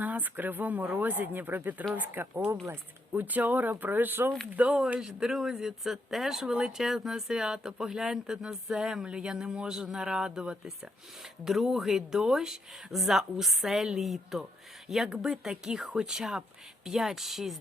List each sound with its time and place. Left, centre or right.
0.0 s speech: right
4.5 s speech: centre